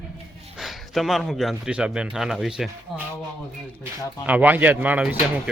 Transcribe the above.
તમારું શું કહેવાનું ત્રિષાબેન આના વિશે? આ વાહિયાત માણસ વિશે શું?